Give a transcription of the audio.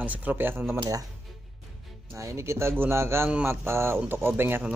Sekrup ya teman-teman ya. Nah, ini kita gunakan mata untuk obeng ya teman-teman.